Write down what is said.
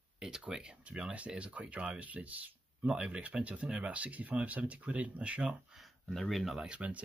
It's quick, to be honest. It is a quick drive. It's not overly expensive. I think they're about 65, 70 quid a shot, and they're really not that expensive.